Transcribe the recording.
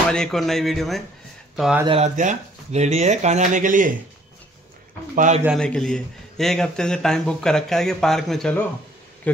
हमारी एक और नई वीडियो में। तो आज आराध्या रेडी है कहाँ जाने के लिए? पार्क जाने के लिए। एक हफ्ते से टाइम बुक कर रखा है कि पार्क में चलो।